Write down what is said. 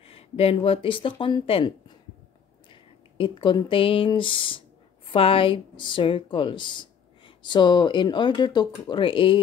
Then what is the content? It contains 5 circles. So in order to create